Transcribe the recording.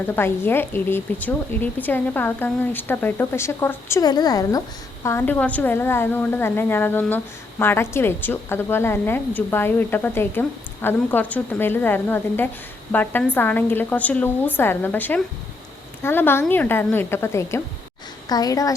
അത് പയ്യെ ഇടിയിപ്പിച്ചു. ഇടിയിപ്പിച്ച് കഴിഞ്ഞപ്പോൾ ആൾക്കങ്ങ് ഇഷ്ടപ്പെട്ടു. പക്ഷേ കുറച്ച് വലുതായിരുന്നു പാൻറ്. കുറച്ച് വലുതായതുകൊണ്ട് തന്നെ ഞാനതൊന്ന് മടക്കി വെച്ചു. അതുപോലെ തന്നെ ജുബായും ഇട്ടപ്പോഴത്തേക്കും അതും കുറച്ച് വലുതായിരുന്നു. അതിന്റെ ബട്ടൺസ് ആണെങ്കിൽ കുറച്ച് ലൂസായിരുന്നു. പക്ഷേ നല്ല ഭംഗിയുണ്ടായിരുന്നു ഇട്ടപ്പോഴത്തേക്കും. കൈയുടെ.